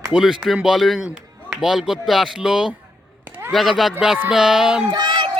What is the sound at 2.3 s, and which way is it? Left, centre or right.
Speech, centre.